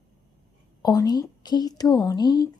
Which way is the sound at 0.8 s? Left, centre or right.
Centre.